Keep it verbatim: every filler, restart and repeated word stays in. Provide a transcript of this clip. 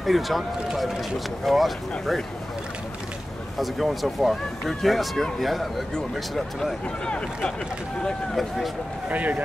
How you doing, Sean? Oh, awesome. Great. How's it going so far? Good camp. That's good. Yeah. Yeah, good one. Mix it up tonight. Right here, guys.